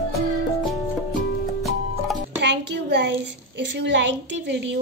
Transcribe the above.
Thank you guys. If you like the video,